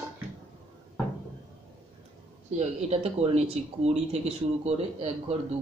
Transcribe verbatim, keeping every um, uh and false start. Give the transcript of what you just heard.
এটাতে করে নিচ্ছি কুড়ি থেকে শুরু করে এক ঘর দু।